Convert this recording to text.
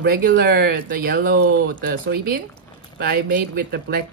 Regular, the yellow, the soybean, but I made with the black.